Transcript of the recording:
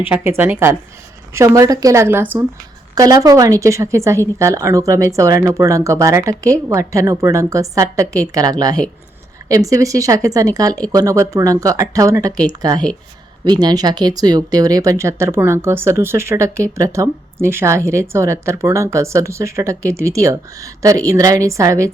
शाखेचा निकाल 100% लागला असून कला व वाणिज्य शाखेचाही निकाल अनुक्रमे 94.12% व 98.7% इतका लागला आहे. MCBC शाखेचा निकाल 89.58% इतका आहे. विज्ञान शाखेत सुयोग देवरे 75.67% प्रथम, निशा हिरे 74.67% द्वितीय, तर इंद्रायणी साळवे.